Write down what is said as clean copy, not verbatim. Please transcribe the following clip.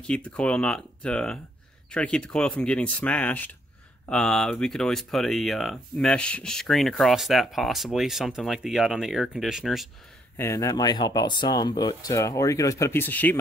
Keep the coil not try to keep the coil from getting smashed. We could always put a mesh screen across that, possibly something like they got on the air conditioners, and that might help out some. But or you could always put a piece of sheet